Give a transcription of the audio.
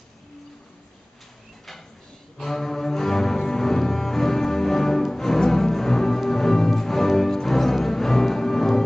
(no speech)